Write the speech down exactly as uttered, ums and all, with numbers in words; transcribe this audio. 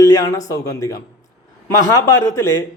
കല്യാണ സൗഗന്ധികം. മഹാഭാരതത്തിലെ.